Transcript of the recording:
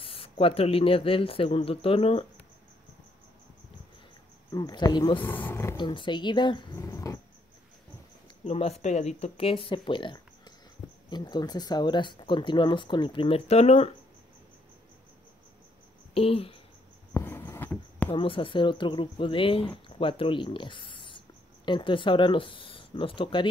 4 líneas del segundo tono. Salimos enseguida, lo más pegadito que se pueda. Entonces ahora continuamos con el primer tono y vamos a hacer otro grupo de 4 líneas. Entonces ahora nos tocaría.